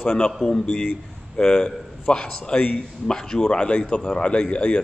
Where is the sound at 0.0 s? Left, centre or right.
Left.